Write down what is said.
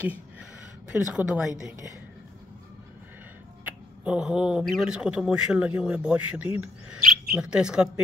की, फिर इसको दवाई देंगे। ओहो व्यूअर, इसको तो मोशन लगे हुए हैं बहुत शदीद, लगता है इसका।